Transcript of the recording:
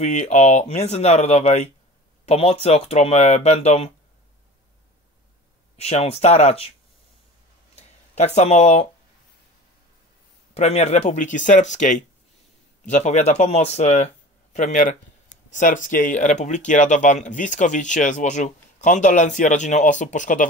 Mówi o międzynarodowej pomocy, o którą będą się starać. Tak samo premier Republiki Serbskiej zapowiada pomoc. Premier Serbskiej Republiki Radovan Visković złożył kondolencje rodzinom osób poszkodowanych.